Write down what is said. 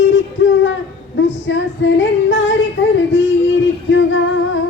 ഇരിക്കുക, ദുശാസനന്മാരെ കരുതിയിരിക്കുക.